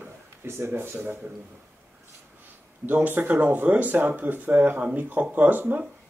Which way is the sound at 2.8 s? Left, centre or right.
Right.